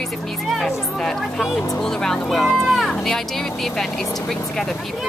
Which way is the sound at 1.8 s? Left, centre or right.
Centre.